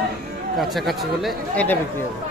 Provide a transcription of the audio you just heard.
কাছাকাছি হলে এটা বিক্রি হবে।